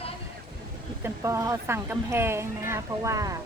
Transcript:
พี่ตันปอสั่งกำแพงนะคะ เพราะว่า